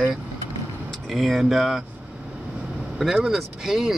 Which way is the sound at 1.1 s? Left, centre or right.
Centre.